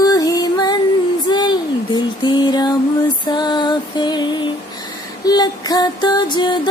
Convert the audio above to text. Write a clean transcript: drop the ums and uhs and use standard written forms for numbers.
ही मंजिल, दिल तेरा मुसाफिर, लखा तो जुदा।